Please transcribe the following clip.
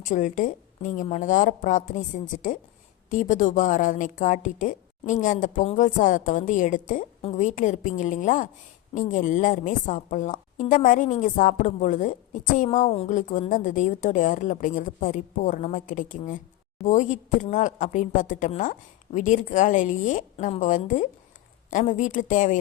சொல்லிட்டு நீங்கள் மனதார பிரார்த்தனை செஞ்சுட்டு தீபதூப ஆராதனை காட்டிட்டு நீங்கள் அந்த பொங்கல் சாதத்தை வந்து எடுத்து உங்கள் வீட்டில் இருப்பீங்க இல்லைங்களா, நீங்கள் எல்லாருமே சாப்பிட்லாம். இந்த மாதிரி நீங்கள் சாப்பிடும் பொழுது நிச்சயமாக உங்களுக்கு வந்து அந்த தெய்வத்தோடைய அருள் அப்படிங்கிறது பரிபூரணமாக கிடைக்குங்க. போகி திருநாள் அப்படின்னு பார்த்துட்டோம்னா விடியற்காலையிலேயே நம்ம வந்து நம்ம வீட்டில் தேவை.